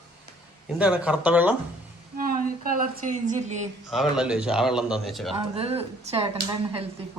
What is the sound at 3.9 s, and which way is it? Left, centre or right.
A man's voice, centre.